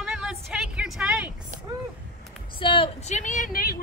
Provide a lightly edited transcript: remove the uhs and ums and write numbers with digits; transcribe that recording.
Let's take your tanks. So Jimmy and Nate